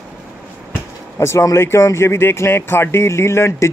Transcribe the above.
अस्सलाम वालेकुम। ये भी देख लें, खाडी लीलन।